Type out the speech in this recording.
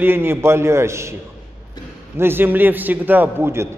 Болящих. На земле всегда будет.